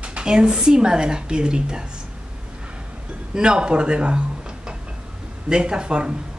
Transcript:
Encima de las piedritas, no por debajo, de esta forma.